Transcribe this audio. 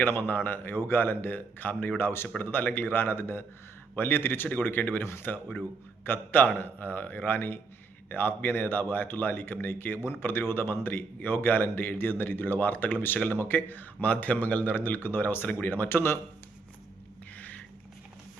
ണമെന്നാണ് Yoav Gallant ഖാംനഇയോട് ആവശ്യപ്പെടുന്നത്. അല്ലെങ്കിൽ Iran അതിന് വലിയ തിരിച്ചടി കൊടുക്കേണ്ടി വരുമെന്ന ഒരു കത്താണ് ഇറാനി ആത്മീയ നേതാവ് ആയത്തുള്ള അലി ഖംനയ്ക്ക് മുൻ പ്രതിരോധ മന്ത്രി യോവ് ഗാലന്റ് എഴുതിയെന്ന രീതിയിലുള്ള വാർത്തകളും വിശകലനമൊക്കെ മാധ്യമങ്ങൾ നിറഞ്ഞു നിൽക്കുന്ന ഒരവസരം കൂടിയാണ്. മറ്റൊന്ന്,